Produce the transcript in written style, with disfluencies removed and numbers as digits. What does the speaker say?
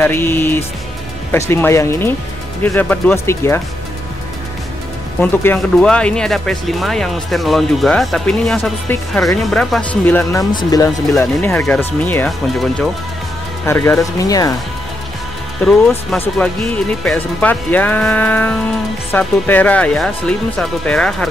Dari PS5 yang ini udah dapat 2 stick ya. Untuk yang kedua ini ada PS5 yang standalone juga, tapi ini yang satu stick harganya berapa? 9699. Ini harga resminya ya, konco-konco. Harga resminya. Terus masuk lagi ini PS4 yang 1 tera ya, slim 1 tera.